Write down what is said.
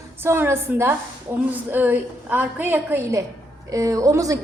Sonrasında omuz arka yaka ile omuzun.